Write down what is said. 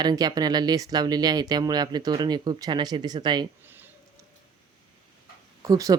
कारण की आपण याला लेस लावलेली आहे, त्यामुळे आपले तोरण हे खूप छान असे दिसत आहे. खूप सोपे.